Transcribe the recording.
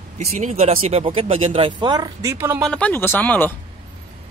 Di sini juga ada seatbelt pocket bagian driver. Di penumpang depan juga sama loh.